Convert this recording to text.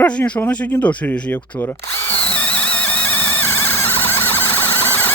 Враження, що вона сьогодні довше ріже, як вчора.